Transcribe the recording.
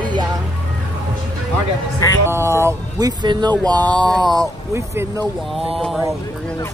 Y'all. We finna walk. We finna walk.